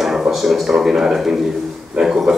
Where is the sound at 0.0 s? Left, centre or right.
Centre.